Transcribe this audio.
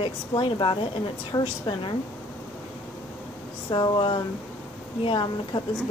Explain about it, and it's her spinner. So, yeah, I'm going to cut this.